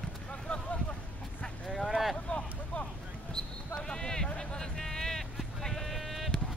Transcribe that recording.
頑張れ。